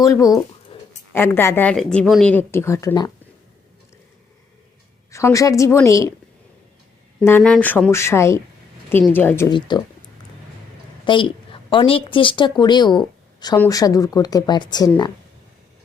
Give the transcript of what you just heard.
বলবো এক দাদার জীবনের একটি ঘটনা। সংসার জীবনে নানান সমস্যায় তিনি জর্জরিত, তাই অনেক চেষ্টা করেও সমস্যা দূর করতে পারছেন না।